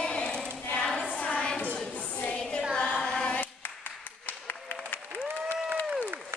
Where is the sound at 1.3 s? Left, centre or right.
Left.